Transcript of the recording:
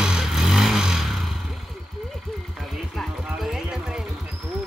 Está bien, si no sabe ella, mejor que no se suba.